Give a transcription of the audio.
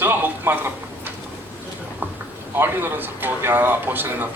Hook ಮಾತ್ರ. ಆಡಿಯೋದವ್ರು ಸ್ವಲ್ಪ ಹೋಗಿ ಆ ಪೋರ್ಷನ್ ಇಂದ.